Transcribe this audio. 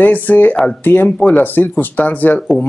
Obedece al tiempo y las circunstancias humanas.